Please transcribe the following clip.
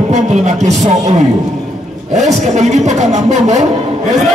Répondre na question oyo. Est-ce que bolingi tokanga mbongo?